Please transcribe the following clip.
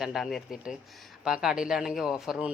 കരുതിയിട്ട്. അപ്പോൾ ആ കടയിലാണെങ്കിൽ ഓഫറും.